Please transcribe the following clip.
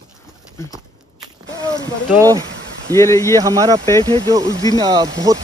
तो ये हमारा पेट है जो उस दिन बहुत।